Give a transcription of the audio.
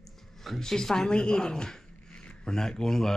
She's finally eating. We're not going live.